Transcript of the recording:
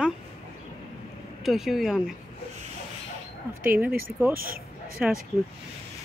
Του Αγίου Ιωάννη. Αυτή είναι δυστυχώς σε άσχημη.